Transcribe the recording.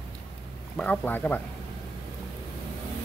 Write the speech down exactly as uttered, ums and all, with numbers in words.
Bắt ốc lại các bạn.